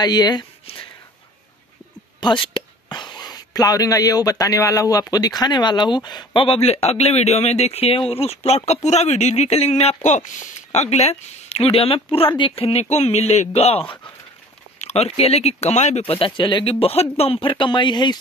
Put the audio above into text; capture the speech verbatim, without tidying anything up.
आई है, first flowering आई है, वो बताने वाला हूँ, आपको दिखाने वाला हूँ। अब अगले अगले वीडियो में देखिए और उस प्लॉट का पूरा वीडियो डिटेलिंग में आपको अगले वीडियो में पूरा देखने को मिलेगा और केले की कमाई भी पता चलेगी। बहुत बम्पर कमाई है इस।